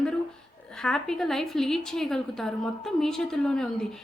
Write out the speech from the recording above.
అందరూ హ్యాపీగా life lead చేయగలుగుతారు. మొత్తం మీ చేతుల్లోనే ఉంది.